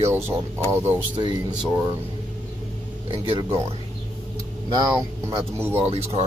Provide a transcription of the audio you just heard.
On all those things and get it going. Now I'm gonna have to move all these cars.